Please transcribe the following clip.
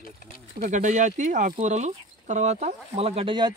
ఒక గడ్డ జాతి ఆకుకూరలు, తర్వాత మళ్ళీ గడ్డ జాతి.